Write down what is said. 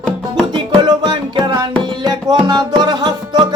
গুতি কইল বাইম কেরানি লেখো না দরখাস্ত।